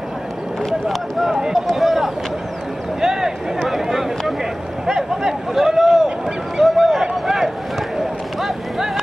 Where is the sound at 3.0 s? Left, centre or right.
Centre.